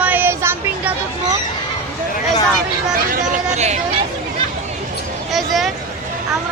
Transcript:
এই জাম্পিংটা তুলবো, এই জাম্পিংটা এই যে আমরা।